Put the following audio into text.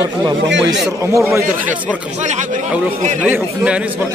تبارك الله، اللهم يسر الأمور، الله يدير خير تبارك الله. حاولوا الخوت مليح وفنانين تبارك.